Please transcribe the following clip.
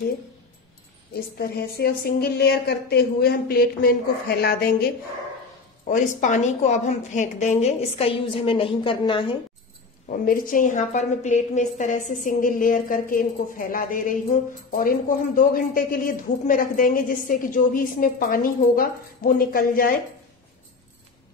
इस तरह से। और सिंगल लेयर करते हुए हम प्लेट में इनको फैला देंगे और इस पानी को अब हम फेंक देंगे, इसका यूज हमें नहीं करना है। और मिर्चें यहाँ पर मैं प्लेट में इस तरह से सिंगल लेयर करके इनको फैला दे रही हूँ और इनको हम 2 घंटे के लिए धूप में रख देंगे, जिससे कि जो भी इसमें पानी होगा वो निकल जाए।